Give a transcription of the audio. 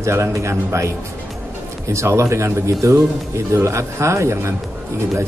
Berjalan dengan baik. Insya Allah dengan begitu Idul Adha yang nanti Idul